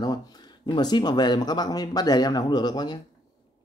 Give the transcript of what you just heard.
Thôi. Nhưng mà ship mà về mà các bác mới bắt đề em nào không được đâu các bác nhé.